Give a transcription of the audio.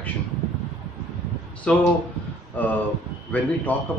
So when we talk